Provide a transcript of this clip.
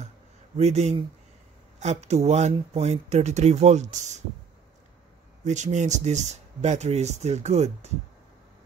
reading up to 1.33 volts, which means this battery is still good.